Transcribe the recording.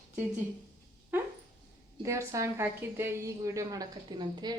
ಚೀಚಿ. ಹಾಂ, ದೇವ್ರ ಸಾಂಗ್ ಹಾಕಿದ್ದೆ, ಈಗ ವೀಡಿಯೋ ಮಾಡಕತ್ತೀನಿ ಅಂತೇಳಿ.